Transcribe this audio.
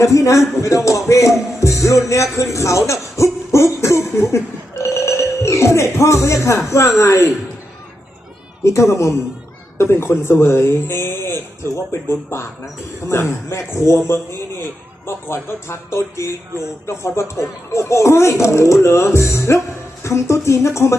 นะพี่นะ ไม่ต้องห่วงพี่ รุ่นเนี้ยขึ้นเขานะฮึบฮึบฮึบ เสด็จพ่อพระยะค่ะ ว่าไง นี่เก้ากระหม่อมก็เป็นคนเสวย นี่ถือว่าเป็นบุญปากนะ ทำไมอ่ะ แม่ครัวเมืองนี้นี่ เมื่อก่อนก็ทำโต๊ะจีนอยู่นครปฐมโอ้โห โอ้ย โอ้เหรอ แล้วทำโต๊ะจีนนครป